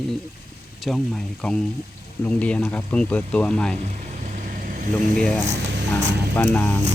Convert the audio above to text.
ช่องใหม่ของลุงเดียนะครับเพิ่งเปิดตัวใหม่ ลุงเดีย ป้านาง